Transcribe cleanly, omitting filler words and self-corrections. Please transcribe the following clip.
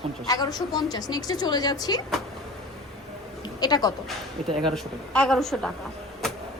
1150। নেক্সটে চলে যাচ্ছি, এটা কত? এটা 1100 টাকা। 1100 টাকা।